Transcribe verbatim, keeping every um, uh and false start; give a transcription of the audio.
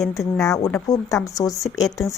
ย็นถึงหนาว อุณหภูมิต่ำสุด สิบเอ็ดถึง